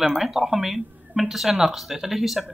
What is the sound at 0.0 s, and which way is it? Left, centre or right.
Speech, centre.